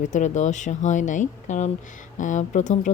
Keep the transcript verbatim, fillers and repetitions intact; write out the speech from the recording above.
ভিতরে দোষ হয় নাই, কারণ প্রথম।